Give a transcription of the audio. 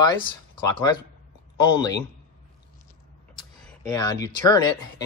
Clockwise only, and you turn it.